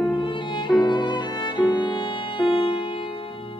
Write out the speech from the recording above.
(no speech)